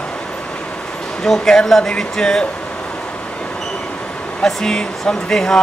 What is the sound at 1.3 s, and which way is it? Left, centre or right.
Speech, centre.